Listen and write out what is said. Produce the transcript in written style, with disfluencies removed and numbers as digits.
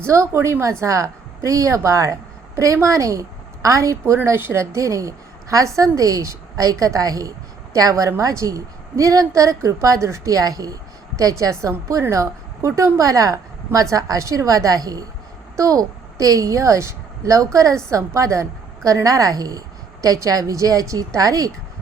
जो कोणी माझा प्रिय बाळ प्रेमाने आणि पूर्ण श्रद्धेने हा संदेश ऐकत आहे, त्यावर माझी निरंतर कृपादृष्टी आहे. त्याच्या संपूर्ण कुटुंबाला माझा आशीर्वाद आहे. तो ते यश लवकरच संपादन करणार आहे. त्याच्या विजयाची तारीख.